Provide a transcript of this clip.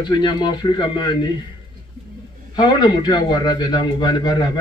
Tsong ya Maafrika mane ha hona motho ya o arabelang hobane ba re ha ba.